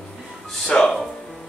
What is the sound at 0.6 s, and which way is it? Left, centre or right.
Speech, left.